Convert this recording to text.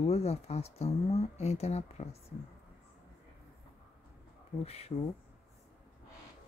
Duas, afasta uma, entra na próxima. Puxou.